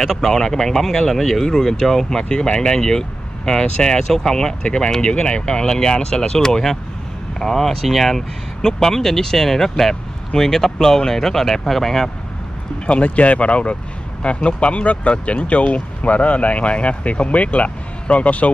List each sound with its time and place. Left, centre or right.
0.0 s speech: centre
12.8 s speech: left